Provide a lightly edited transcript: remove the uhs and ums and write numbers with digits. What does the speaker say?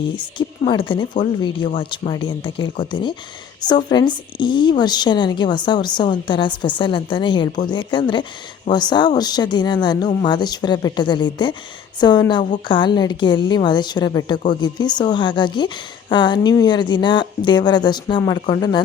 Skip ಮಾಡ್ದೇ full video watch ಮಾಡಿ ಅಂತ ಕೇಳ್ಕೊತೀನಿ. ಸೊ ಫ್ರೆಂಡ್ಸ್, ಈ ವರ್ಷ ನನಗೆ ಹೊಸ ವರ್ಷ ಒಂಥರ ಸ್ಪೆಷಲ್ ಅಂತಲೇ ಹೇಳ್ಬೋದು. ಯಾಕಂದರೆ ಹೊಸ ವರ್ಷ ದಿನ ನಾನು ಮಾದೇಶ್ವರ ಬೆಟ್ಟದಲ್ಲಿದ್ದೆ. ಸೊ ನಾವು ಕಾಲ್ನಡಿಗೆಯಲ್ಲಿ ಮಾದೇಶ್ವರ ಬೆಟ್ಟಕ್ಕೆ ಹೋಗಿದ್ವಿ. ಸೊ ಹಾಗಾಗಿ ನ್ಯೂ ಇಯರ್ ದಿನ ದೇವರ ದರ್ಶನ ಮಾಡಿಕೊಂಡು.